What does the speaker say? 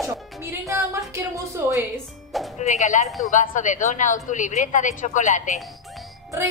Miren nada más qué hermoso es. Regalar tu vaso de dona o tu libreta de chocolate.